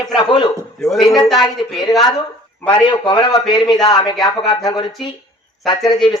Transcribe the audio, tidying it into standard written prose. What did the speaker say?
ప్రభువులు తిన్న తాగింది పేరు కాదు, మరియు కొమరవ్వ పేరు మీద ఆమె జ్ఞాపకార్థం గురించి సత్యజీవి.